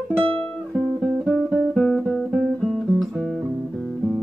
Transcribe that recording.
(no speech)